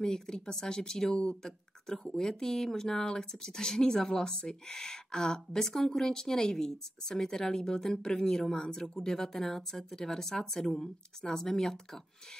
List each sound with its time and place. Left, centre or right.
0.0 s speech: centre